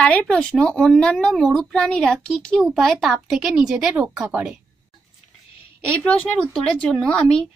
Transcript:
চারের প্রশ্ন, অন্যান্য মরুপ্রাণীরা কি কি উপায়ে তাপ থেকে নিজেদের রক্ষা করে? এই প্রশ্নের উত্তরের জন্য আমি